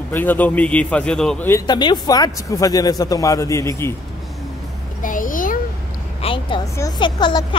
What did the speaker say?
O apresentador Miguel fazendo. Ele tá meio fático fazendo essa tomada dele aqui. E daí? Aí então, se você colocar.